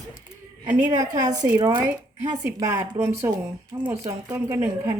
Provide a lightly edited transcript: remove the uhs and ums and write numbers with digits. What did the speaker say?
อันนี้ราคา 450 บาท รวมส่งทั้งหมด 2 ต้นก็